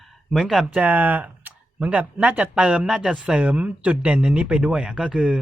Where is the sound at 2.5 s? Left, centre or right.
Right.